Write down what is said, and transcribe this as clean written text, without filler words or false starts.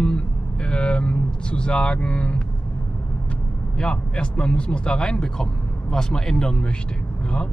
Zu sagen, ja, erstmal muss man es da reinbekommen, was man ändern möchte. Ja.